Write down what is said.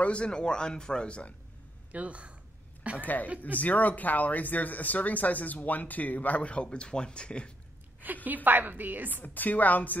Frozen or unfrozen. Ugh. Okay, 0 calories. There's a serving size is 1 tube. I would hope it's 1 tube. Eat 5 of these. 2 ounces.